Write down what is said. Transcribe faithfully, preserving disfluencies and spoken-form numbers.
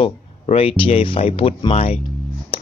Right here, if I put my